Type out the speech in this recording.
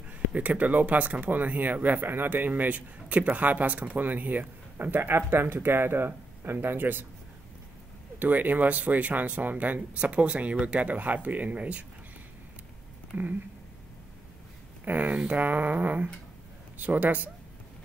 We keep the low pass component here. We have another image, keep the high pass component here, and then add them together, and then just do an inverse Fourier transform. Then supposing you will get a hybrid image. And so that's